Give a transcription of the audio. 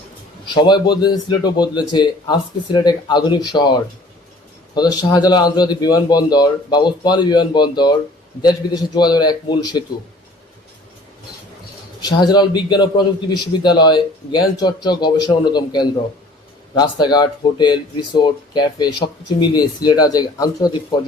সময় বদলেছে, সিলেটও বদলেছে। আজকে সিলেট এক আধুনিক শহর। হযরত শাহজালাল আন্তর্জাতিক বিমানবন্দর বা ওসমানী বিমানবন্দর দেশ বিদেশে যোগাযোগের এক মূল সেতু। শাহজালাল বিজ্ঞান ও প্রযুক্তি বিশ্ববিদ্যালয় জ্ঞান চর্চা ও গবেষণার অন্যতম কেন্দ্র। রাস্তাঘাট, hotel, resort, cafe সবকিছু মিলিয়ে সিলেট আজ এক আন্তর্জাতিক।